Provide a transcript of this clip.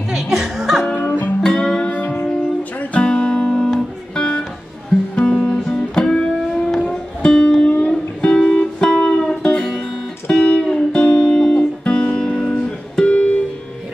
Thing.